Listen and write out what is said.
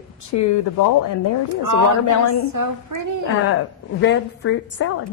To the bowl, and there it is, a watermelon so pretty. Red fruit salad.